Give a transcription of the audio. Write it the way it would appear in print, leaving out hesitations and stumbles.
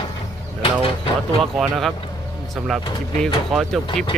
เดี๋ยวเราขอตัวก่อนนะครับสำหรับคลิปนี้ก็ขอจบคลิปเพียง